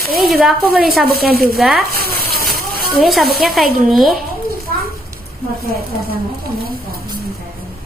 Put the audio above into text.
Ini juga aku beli sabuknya juga. Ini sabuknya kayak gini.